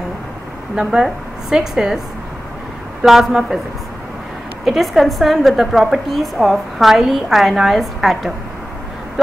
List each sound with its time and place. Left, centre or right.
0.7 s a woman's voice: centre
3.1 s a woman's voice: centre
4.6 s a woman's voice: centre